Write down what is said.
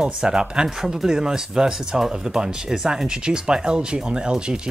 Setup, and probably the most versatile of the bunch, is that introduced by LG on the LG.